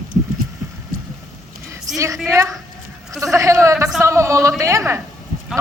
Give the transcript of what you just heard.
Всіх тих, хто загинули так само молодими.